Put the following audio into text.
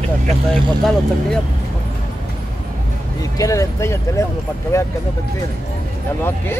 Que hasta de Guatalo está aquí. Y quiere le enseño el teléfono para que vea que no es mentira. Ya lo aquí.